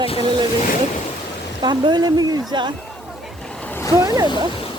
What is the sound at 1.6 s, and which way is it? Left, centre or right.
Speech, right.